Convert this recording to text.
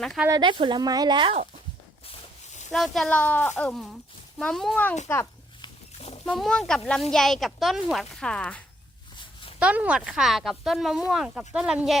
นะคะ เราได้ผลไม้แล้ว เราจะรอ มะม่วงกับลำไยกับต้นหวดข่า ต้นหวดข่ากับต้นมะม่วงกับต้นลำไย。